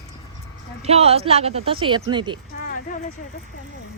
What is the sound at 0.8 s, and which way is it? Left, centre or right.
A woman's voice, centre.